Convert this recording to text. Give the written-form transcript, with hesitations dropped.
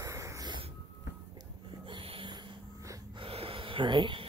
Alright.